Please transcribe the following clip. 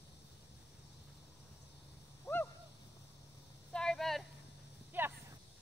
Woo! Sorry, bud. Yes.